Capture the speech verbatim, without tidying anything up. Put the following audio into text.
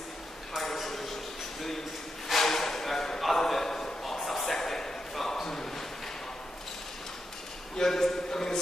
Kind of solution is really very satisfactory, other than uh, subsecting found. Mm. Yeah, I mean,